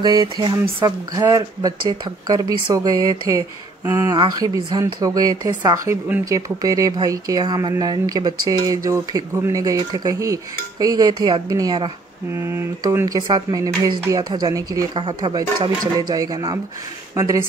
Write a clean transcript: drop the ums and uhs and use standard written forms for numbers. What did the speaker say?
गए थे हम सब घर, बच्चे थक कर भी सो गए थे। आखिब इजहन सो गए थे। साकिब उनके फुफेरे भाई के यहाँ, उनके बच्चे जो फिर घूमने गए थे, कहीं कहीं गए थे, याद भी नहीं आ रहा, तो उनके साथ मैंने भेज दिया था, जाने के लिए कहा था, बच्चा भी चले जाएगा ना अब मदरसे।